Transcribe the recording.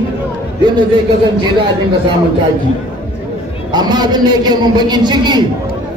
Yadda zai kasance za a dinga samun taki. Amma abin da yake mun baƙin ciki.